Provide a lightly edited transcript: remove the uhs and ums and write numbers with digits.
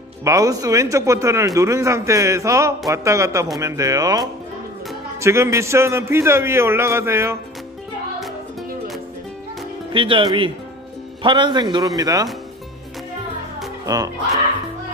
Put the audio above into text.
마우스 왼쪽 버튼을 누른 상태에서 왔다 갔다 보면 돼요. 지금 미션은 피자 위에 올라가세요. 피자 위 파란색 누릅니다.